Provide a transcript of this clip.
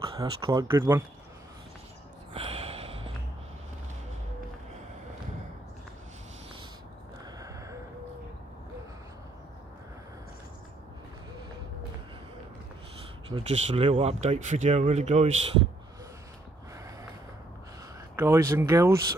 That's quite a good one. So just a little update video really, guys. Guys and girls.